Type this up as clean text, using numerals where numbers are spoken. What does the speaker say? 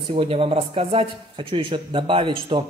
Сегодня вам рассказать. Хочу еще добавить, что